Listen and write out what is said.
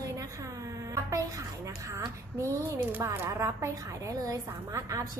เลยนะคะ รับไปขายนะคะ นี่ 1 บาทอะรับไปขายได้เลย สามารถอัพ